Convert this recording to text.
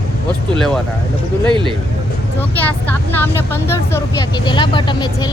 વસ્તુ લેવાના, એટલે બધું લઈ લઈએ. જો કે આ સ્કાર્ફના અમને 1500 રૂપિયા કીધેલા, બટ અમે છેલ્લે.